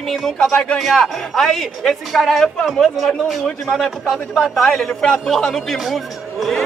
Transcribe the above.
Mim nunca vai ganhar. Aí, esse cara é famoso, nós não ilude, mas não é por causa de batalha. Ele foi ator lá no B-Movie.